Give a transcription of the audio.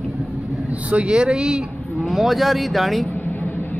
सो ये रही मौजारी दाणी।